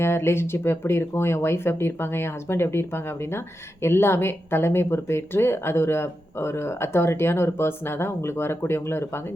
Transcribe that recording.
Relationship எப்படி இருக்கும், என் wife எப்படி இருப்பாங்க, என் ஹஸ்பண்ட் எப்படி இருப்பாங்க அப்படின்னா எல்லாமே தலைமை பொறுப்பேற்று அது ஒரு ஒரு அத்தாரிட்டியான ஒரு பர்சனாக தான் உங்களுக்கு வரக்கூடியவங்களும் இருப்பாங்க.